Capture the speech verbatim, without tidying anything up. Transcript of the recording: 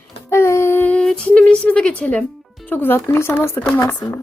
Evet, şimdi minişimize geçelim. Çok uzattım, inşallah sıkılmazsınız.